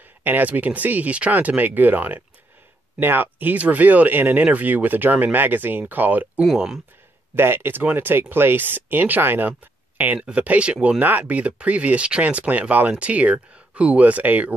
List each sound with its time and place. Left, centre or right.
0.2 s speech: right
7.3 s speech: right
9.5 s a sound: right
10.1 s speech: right
11.0 s speech: right